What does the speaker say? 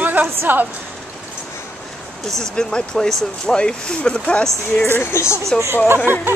Oh my god, stop. This has been my place of life for the past year so far.